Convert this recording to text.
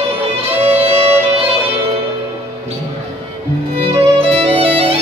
(no speech)